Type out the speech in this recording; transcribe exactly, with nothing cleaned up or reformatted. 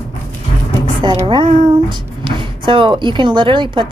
Mix that around. So you can literally put